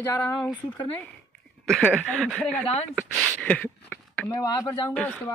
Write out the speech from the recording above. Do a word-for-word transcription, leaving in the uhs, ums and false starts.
जा रहा हूँ शूट करने, करेगा डांस, मैं वहाँ पर जाऊँगा उसके बाद।